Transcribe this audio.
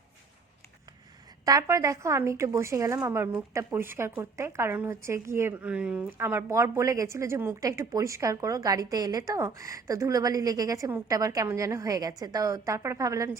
তারপরে দেখো আমি একটু বসে গেলাম আমার মুখটা পরিষ্কার করতে, কারণ হচ্ছে গিয়ে আমার বর বলে গেছিলো যে মুখটা একটু পরিষ্কার করো, গাড়িতে এলে তো তো ধুলোবালি লেগে গেছে, মুখটা আবার কেমন যেন হয়ে গেছে। তো তারপরে ভাবলাম।